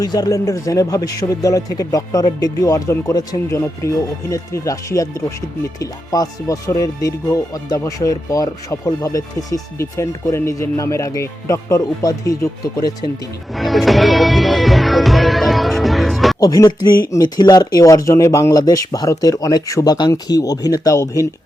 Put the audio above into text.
সুইজারল্যান্ডের জেনেভা বিশ্ববিদ্যালয় থেকে ডক্টরেট ডিগ্রি অর্জন করেছেন জনপ্রিয় অভিনেত্রী রাশিয়াত রশিদ মিথিলা। 5 বছরের দীর্ঘ অধ্যবসায়ের পর সফলভাবে থিসিস ডিফেন্ড করে নিজের নামের আগে ডক্টর উপাধি যুক্ত করেছেন তিনি। একই সঙ্গে অভিনয় এবং পরিবারের দায়িত্ব সামলিয়েছেন। অভিনেত্রী মিথিলার এ অর্জনে বাংলাদেশ, ভারতের অনেক শুভাকাঙ্ক্ষী অভিনেতা।